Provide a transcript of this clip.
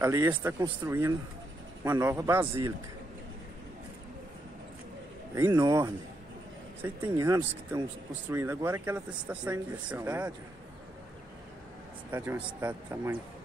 Ali está construindo uma nova basílica. É enorme. Isso aí tem anos que estão construindo. Agora que ela está saindo do chão, cidade. Né? A cidade é uma cidade de tamanho.